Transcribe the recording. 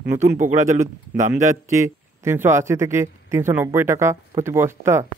নতুন পোখরাজ আলুর দাম যাচ্ছে 380 থেকে 390 টাকা প্রতি বস্তা।